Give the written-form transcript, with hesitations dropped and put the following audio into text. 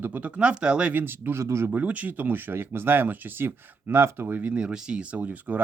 Видобуток нафти, але він дуже-дуже болючий, тому що, як ми знаємо, з часів нафтової війни Росії і Саудівської